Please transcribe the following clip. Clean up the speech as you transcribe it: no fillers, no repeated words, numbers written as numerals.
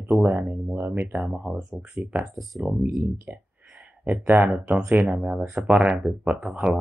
Tulee, niin mulla ei ole mitään mahdollisuuksia päästä silloin mihinkään. Että tämä nyt on siinä mielessä parempi tavallaan.